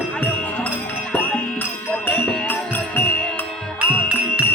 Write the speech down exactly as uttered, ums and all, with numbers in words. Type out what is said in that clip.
ஆசை கொண்டேனே, கொண்டேனே.